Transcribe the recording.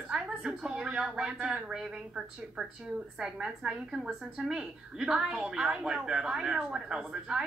I listened to you ranting and raving for two segments. Now you can listen to me. You don't call me out like that on national television. I